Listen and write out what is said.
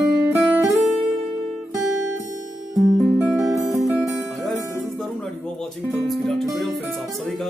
Hi guys, this is Tarun and you are watching Tarun's Guitar Tutorial. Friends, आप सभी का।